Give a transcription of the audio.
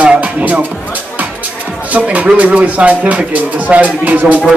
You know, something really, really scientific and decided to be his own person.